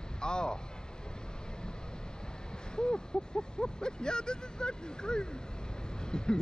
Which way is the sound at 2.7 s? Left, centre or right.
Left.